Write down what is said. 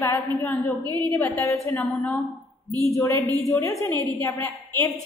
બાળકને કહેવાનું, જો કેવી રીતે બતાવ્યો છે નમૂનો, ડી જોડે ડી જોડ્યો છે ને, એ રીતે આપણે એફ.